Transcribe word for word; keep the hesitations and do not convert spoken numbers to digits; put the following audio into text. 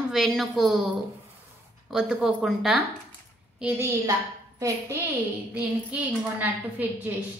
వెన్నుకు ఒత్తుకోకుండా ఇది ఇలా పెట్టి దీనికి ఇంకో నట్టు ఫిట్ చేసి.